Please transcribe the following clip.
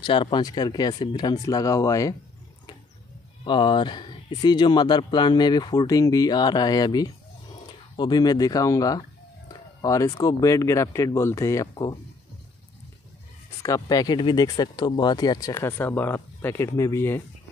4-5 करके ऐसे ब्रांच लगा हुआ है। और इसी जो मदर प्लांट में भी फ्रूटिंग भी आ रहा है अभी, वो भी मैं दिखाऊंगा। और इसको बेड ग्राफ्टेड बोलते हैं आपको। इसका पैकेट भी देख सकते हो, बहुत ही अच्छा खासा बड़ा पैकेट में भी है।